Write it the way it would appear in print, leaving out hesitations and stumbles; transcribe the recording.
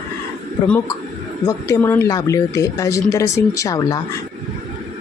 प्रमुख वक्ते म्हणून लाभले होते अजिंदर सिंग चावला.